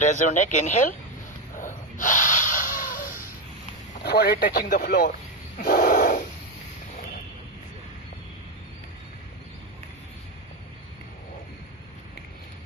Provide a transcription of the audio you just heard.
Raise your neck, inhale. Forehead touching the floor.